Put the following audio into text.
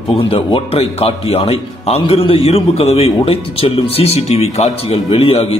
புகுந்த ஒற்றை காட்டு யானை அங்கிருந்த இரும்பு கதவை உடைத்துச் செல்லும் சிசிடிவி காட்சிகள் வெளியாகி.